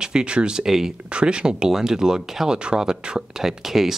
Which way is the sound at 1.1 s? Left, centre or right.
Right.